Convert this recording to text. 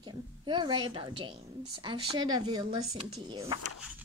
You're right about James. I should have listened to you.